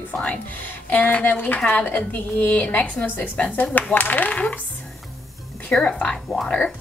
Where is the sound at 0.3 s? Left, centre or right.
Left.